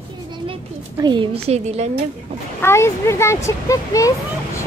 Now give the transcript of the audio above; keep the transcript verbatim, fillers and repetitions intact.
Ay, bir şey değil annem. A yüz birden çıktık biz.